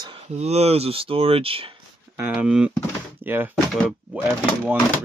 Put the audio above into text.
Loads of storage, yeah, for whatever you want.